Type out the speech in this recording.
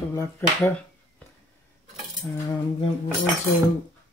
Black pepper. We'll also.